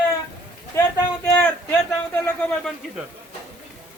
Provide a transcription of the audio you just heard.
13 73, 13 73 લખો ભાઈ, બંધ કીધો.